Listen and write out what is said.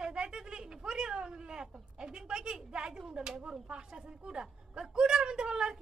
যাইতে দিলি ফরিয়ে একদিন কয় কি যাইতে হুন্ডা লে করুম ফার্স্ট আছেন কুড়া, কয় কুড়ার মধ্যে বলল আর।